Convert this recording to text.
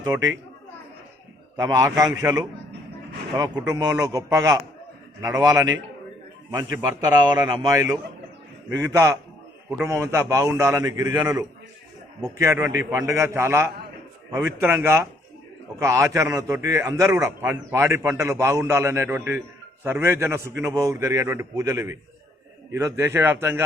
తోటి తమ ఆకాంక్షలు తమ కుటుంబంలో గొప్పగా నడవాలని, మంచి భర్త రావాలని అమ్మాయిలు, మిగతా కుటుంబం అంతా బాగుండాలని గిరిజనులు ముఖ్యటువంటి పండుగ చాలా పవిత్రంగా ఒక ఆచరణతోటి అందరూ కూడా పాడి పంటలు బాగుండాలనేటువంటి సర్వే జన సుఖినోభవ జరిగేటువంటి పూజలు ఇవి. ఈరోజు దేశవ్యాప్తంగా.